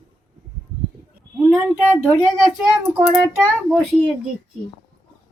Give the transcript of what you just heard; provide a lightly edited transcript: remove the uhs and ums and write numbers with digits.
উনানটা ধরে গেছে, আমি কড়াটা বসিয়ে দিচ্ছি।